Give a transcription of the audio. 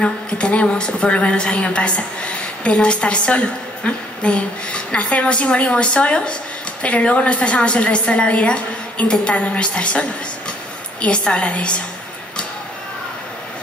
Que tenemos, o por lo menos a mí me pasa, de no estar solo, ¿no? Nacemos y morimos solos, pero luego nos pasamos el resto de la vida intentando no estar solos. Y esto habla de eso.